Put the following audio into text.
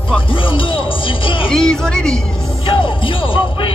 Fuck. It is what it is. Yo, yo.